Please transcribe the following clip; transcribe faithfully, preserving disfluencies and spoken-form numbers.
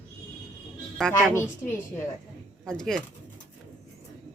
তা কেমন মিষ্টি বেশি হয়ে গেছে আজকে?